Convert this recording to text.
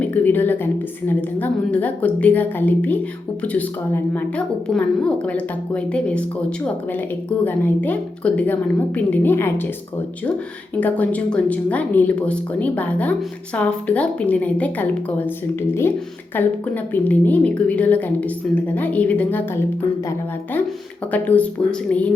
మీకు వీడియోలో కనిపిస్తున్న విధంగా ముందుగా కొద్దిగా కలిపి ఉప్పు చూసుకోవాలన్నమాట. ఉప్పు మనము ఒకవేళ తక్కువైతే వేసుకోవచ్చు, ఒకవేళ ఎక్కువగానైతే కొద్దిగా మనము పిండిని యాడ్ చేసుకోవచ్చు. ఇంకా కొంచెం కొంచెంగా నీళ్ళు పోసుకొని బాగా సాఫ్ట్గా పిండిని అయితే కలుపుకోవాల్సి ఉంటుంది. కలుపుకున్న పిండిని మీకు వీడియోలో కనిపిస్తుంది కదా, ఈ విధంగా కలుపుకున్న తర్వాత ఒక 2 స్పూన్స్ నెయ్యి.